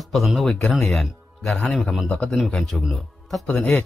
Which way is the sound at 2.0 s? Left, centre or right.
Centre.